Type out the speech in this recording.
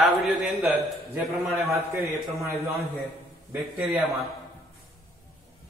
આ વિડીયોની અંદર જે પ્રમાણે વાત કરી એ પ્રમાણે જોવાનું છે બેક્ટેરિયામાં.